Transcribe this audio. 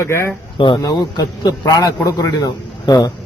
ನಾವು ಕತ್ತು ಪ್ರಾಣ ಕೊಡೋಕೆ ರೆಡಿ ನಾವು.